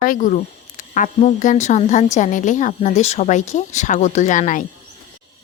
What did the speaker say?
জয় গুরু। আত্মজ্ঞান সন্ধান চ্যানেলে আপনাদের সবাইকে স্বাগত জানাই।